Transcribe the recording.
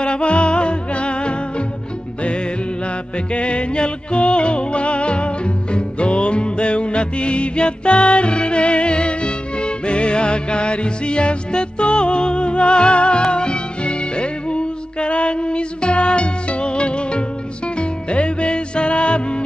Vaga de la pequeña alcoba, donde una tibia tarde me acariciaste toda, te buscarán mis brazos, te besarán.